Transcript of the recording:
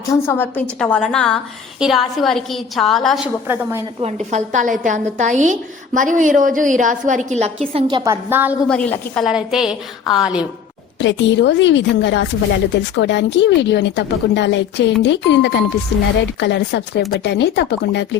సమర్పించటం వలన ఈ రాశి వారికి చాలా శుభప్రదమైనటువంటి ఫలితాలు అయితే అందుతాయి. మరియు ఈరోజు ఈ రాశి వారికి లక్కీ సంఖ్య 14 మరియు లక్కీ కలర్ అయితే ఆలివ్. ప్రతిరోజు ఈ విధంగా రాశి ఫలాలు తెలుసుకోవడానికి వీడియోని తప్పకుండా లైక్ చేయండి. క్రింద కనిపిస్తున్న red colour subscribe బటన్ని తప్పకుండా క్లిక్.